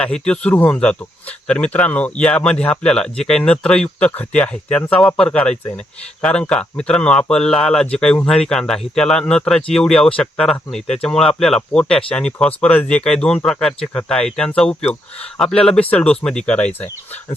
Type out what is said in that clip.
आहे तो सुरू होऊन जातो. तर मित्रांनो, यामध्ये आपल्याला जे काही नत्रयुक्त खते आहेत त्यांचा वापर करायचा आहे नाही. कारण का मित्रांनो, आपल्याला जे काही उन्हाळी कांदा आहे त्याला नत्राची एवढी आवश्यकता राहत नाही. त्याच्यामुळे आपल्याला पोटॅश आणि फॉस्फरस जे काही दोन प्रकारचे खतं आहे त्यांचा उपयोग आपल्याला बेसल डोसमध्ये करायचा आहे. आणि